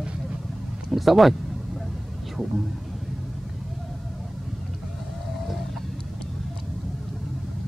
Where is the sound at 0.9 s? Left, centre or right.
Centre.